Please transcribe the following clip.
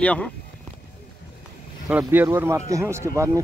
लिया हूँ, थोड़ा बियर उयर मारते हैं, उसके बाद में।